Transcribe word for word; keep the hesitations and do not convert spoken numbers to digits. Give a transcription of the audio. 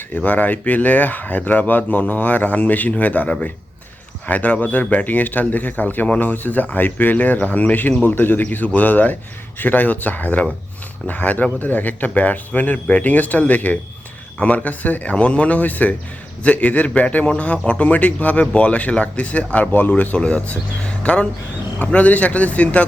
এবার আইপিএলে হায়দ্রাবাদ মনে হয় রান মেশিন হয়ে দাঁড়াবে। হায়দ্রাবাদের ব্যাটিং স্টাইল দেখে কালকে মনে হয়েছে যে আইপিএলে রান মেশিন বলতে যদি কিছু বোঝা যায়, সেটাই হচ্ছে হায়দ্রাবাদ। মানে হায়দ্রাবাদের এক একটা ব্যাটসম্যানের ব্যাটিং স্টাইল দেখে আমার কাছে এমন মনে হয়েছে যে এদের ব্যাটে মনে হয় অটোমেটিকভাবে বল এসে লাগতেছে আর বল উড়ে চলে যাচ্ছে। কারণ আপনারা জিনিস একটা জিনিস চিন্তা।